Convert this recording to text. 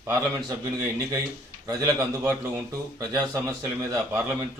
Parliament సభ్యునిగా ఎన్నికై ప్రజలకు అందుబాటులో ఉంటూ ప్రజా సమస్యల మీద పార్లమెంట్.